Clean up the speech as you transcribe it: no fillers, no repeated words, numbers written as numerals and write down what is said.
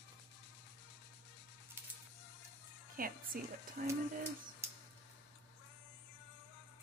Can't see what time it is.